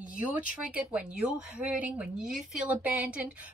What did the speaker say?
you're triggered, when you're hurting, when you feel abandoned,